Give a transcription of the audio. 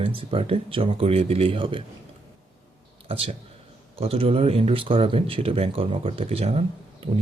Currency পার্টে জমা করিয়ে দিলেই হবে। আচ্ছা, কত ডলার এন্ডোর্স করাবেন সেটা ব্যাংক কর্মকর্তাকে জানান, উনি।